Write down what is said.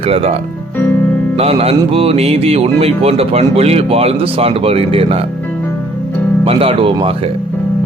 இருக்கிறதா? நான் அன்பு, நீதி, உண்மை போன்ற பண்புகளில் வாழ்ந்து சான்று பகர்கின்றேனா? மன்றாடுவோமாக.